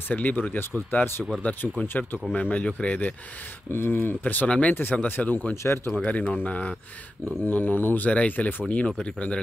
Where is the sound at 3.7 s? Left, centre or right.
Left.